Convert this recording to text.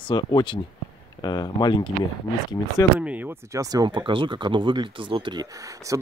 С очень маленькими низкими ценами. И вот сейчас я вам покажу, как оно выглядит изнутри. Сюда.